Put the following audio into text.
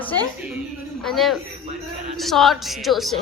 અને શોર્ટ્સ જોશે.